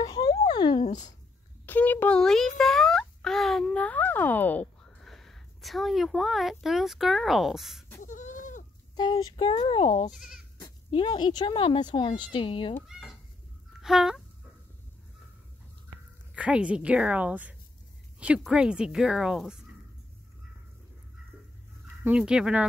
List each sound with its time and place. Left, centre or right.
0.5 s speech: left
1.7 s speech: left
2.1 s a sound: centre
3.8 s speech: left
5.0 s speech: centre
8.9 s speech: left
10.1 s a woman's voice: centre
10.9 s a woman's voice: left
12.8 s a sound: centre
13.7 s speech: centre
16.3 s a woman's voice: centre
22.1 s a woman's voice: centre